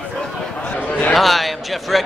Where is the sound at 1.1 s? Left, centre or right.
Centre.